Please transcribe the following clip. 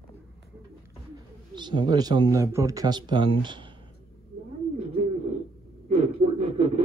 So I've got it on the broadcast band.